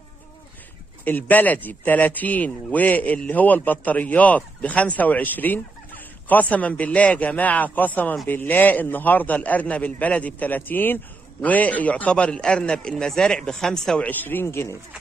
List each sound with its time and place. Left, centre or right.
1.0 s a man's voice: left; by 14.0 s centre
14.0 s speech: left